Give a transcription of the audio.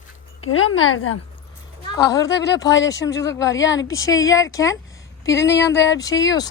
Görüyor musun Erdem? Ahırda bile paylaşımcılık var. Yani bir şey yerken birinin yanında eğer bir şey yiyorsa.